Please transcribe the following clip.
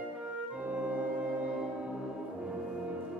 (no speech)